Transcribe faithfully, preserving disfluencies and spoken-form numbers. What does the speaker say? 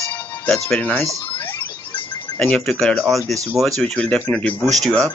That's very nice. And you have to collect all these words, which will definitely boost you up.